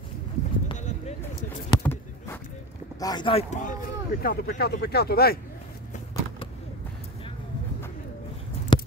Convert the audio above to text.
Dai, dai. Peccato, peccato, peccato, dai.